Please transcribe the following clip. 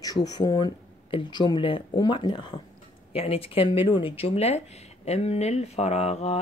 تشوفون الجملة ومعناها، يعني تكملون الجملة من الفراغات.